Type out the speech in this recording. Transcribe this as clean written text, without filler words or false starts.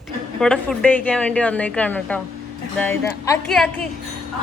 ഇവിടെ ഫുഡ് കഴിക്കാൻ വേണ്ടി വന്നേക്കാണ് കേട്ടോ. ഇതാ ആക്കി ആക്കി.